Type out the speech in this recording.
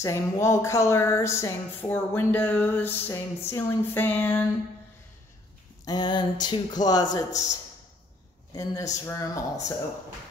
Same wall color, same four windows, same ceiling fan, and two closets in this room also.